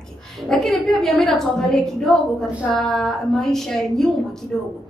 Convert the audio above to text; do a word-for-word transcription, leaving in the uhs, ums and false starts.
Lakini pia Bi Amina, tuangalie kidogo katika maisha ya nyuma kidogo.